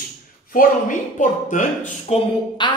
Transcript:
Foram importantes como